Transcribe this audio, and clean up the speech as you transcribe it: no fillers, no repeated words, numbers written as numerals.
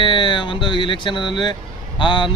ಒಂದು ಎಲೆಕ್ಷನ್ನಲ್ಲಿ ಆ.